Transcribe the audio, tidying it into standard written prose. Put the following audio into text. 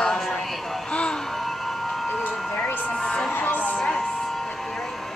It is a very simple dress. But very.